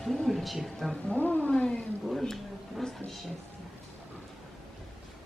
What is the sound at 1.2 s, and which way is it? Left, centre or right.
Speech, left.